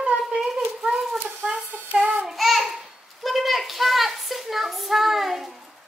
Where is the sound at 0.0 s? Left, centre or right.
Centre.